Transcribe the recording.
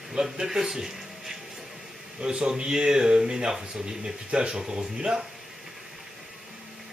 On va te dépecer. Le sanglier m'énerve, le sanglier. Mais putain, je suis encore revenu là.